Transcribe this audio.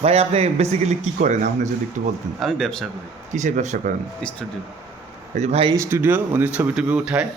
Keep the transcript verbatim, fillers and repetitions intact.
ভাই, আপনি বেসিক্যালি কি করেন, আপনি যদি একটু বলতেন। আমি ব্যবসা করি। কিসের ব্যবসা করেন? স্টুডিও। এই যে ভাই স্টুডিও, উনি ছবি টবি উঠায়।